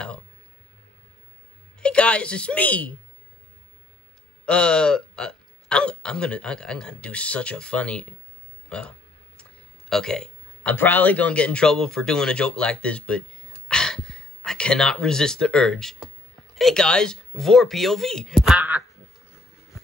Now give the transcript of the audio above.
Hey guys, it's me. I'm gonna do such a funny. Okay, I'm probably gonna get in trouble for doing a joke like this, but I cannot resist the urge. Hey guys, Vor POV. Ah.